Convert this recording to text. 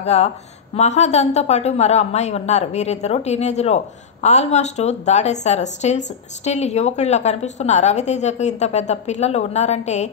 కాగా మహాధన్తో పాటు మరో అమ్మాయి ఉన్నారు. వీరిద్దరూ టీనేజ్లో ఆల్మోస్ట్ దాటేశారు. స్టిల్ యువకుల్లా కనిపిస్తున్న రవితేజకు ఇంత పెద్ద పిల్లలు ఉన్నారంటే.